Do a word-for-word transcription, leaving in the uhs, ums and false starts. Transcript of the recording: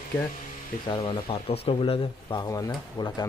Teklari mana парковка bo'ladi. Bag'i mana bo'lakani.